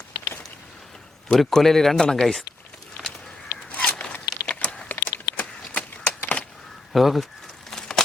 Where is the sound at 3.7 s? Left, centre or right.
Left.